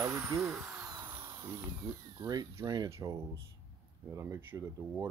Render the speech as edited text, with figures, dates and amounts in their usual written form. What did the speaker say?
How we do it. These are great drainage holes. That'll make sure that the water.